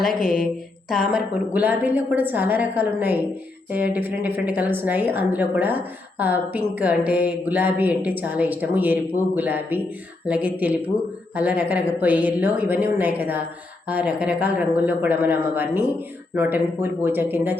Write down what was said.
అలాగే తామర పూలు, గులాబీల్లో కూడా చాలా రకాలు ఉన్నాయి. Different different colours ఉన్నాయి. అందులో కూడా పింక్ అంటే గులాబీ అంటే చాలా ఇష్టము. ఎరుపు, గులాబీ, అలాగే తెలుపు, అలా రకరకాల ఎల్లో ఇవన్నీ ఉన్నాయి కదా. ఆ రకరకాల రంగుల్లో కూడా మన అమ్మవారిని 108 పూలు పూజ కింద.